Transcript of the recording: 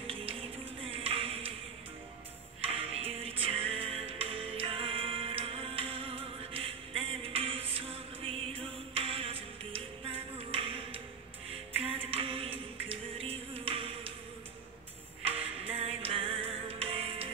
기분에 유리창을 열어 내민 두 손 위로 떨어진 빗방울 가득 고이는 그리움 나의 맘에.